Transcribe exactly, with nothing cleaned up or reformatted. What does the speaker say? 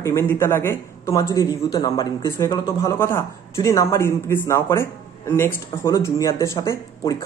Payment দিতে লাগে। তোমার যদি রিভিউতে নাম্বার ইনক্রিজ হয়ে গেল তো ভালো কথা, যদি নাম্বার ইনক্রিজ নাও করে নেক্সট হলো জুনিয়রদের সাথে পরীক্ষা।